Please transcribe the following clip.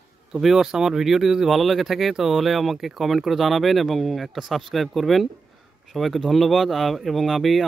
তো ভিউয়ার্স, আমার ভিডিওটি যদি ভালো লেগে থাকে তাহলে আমাকে কমেন্ট করে জানাবেন এবং একটা সাবস্ক্রাইব করবেন। সবাইকে ধন্যবাদ। এবং আমি